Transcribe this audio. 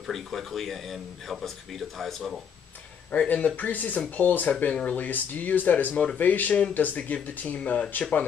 Pretty quickly and help us compete at the highest level. All right, and the preseason polls have been released. Do you use that as motivation? Does it give the team a chip on